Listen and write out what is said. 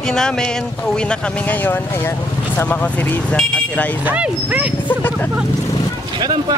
Namin, pauwi na kami ngayon. Ayan, kasama ko si Riza, si Riza. Ay, Meron pa.